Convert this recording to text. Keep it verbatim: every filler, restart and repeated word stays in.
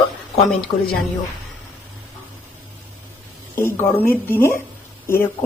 Comment করে জানিও। এই গরমের দিনে এরকম।